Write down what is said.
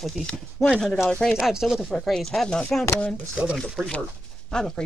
With these $100 craze. I'm still looking for a craze. Have not found one. Miss Southern's a prevert. I'm a pre.